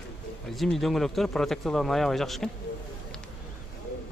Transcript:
Зимний дөңгөлөктөр, протекторлорун аябай жакшы экен.